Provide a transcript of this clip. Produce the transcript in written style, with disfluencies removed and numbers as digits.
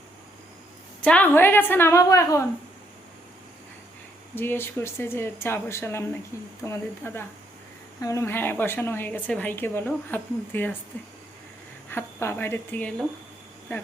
চা হয়ে গেছে, নামাবো এখন। জিজ্ঞেস করছে যে চা বসালাম নাকি তোমাদের দাদা। আমি বললাম হ্যাঁ বসানো হয়ে গেছে, ভাইকে বলো হাত মুখ ধুয়ে আসতে। হাত পা বাইরের থেকে এলো।